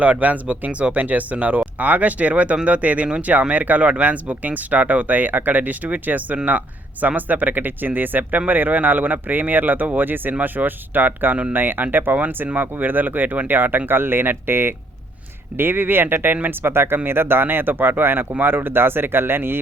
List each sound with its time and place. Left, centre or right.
0.0 s speech: right
13.6 s speech: right